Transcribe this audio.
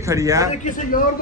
खड़ी है। किसी।